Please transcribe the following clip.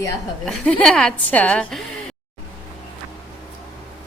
দেওয়া হবে। আচ্ছা।